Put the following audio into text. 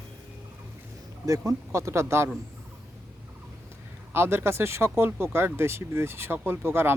দেখুন কতটা দারুণ। আমাদের কাছে সকল প্রকার দেশি বিদেশি সকল প্রকার।